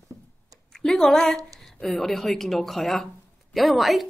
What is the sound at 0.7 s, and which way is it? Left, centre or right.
A woman's voice, centre.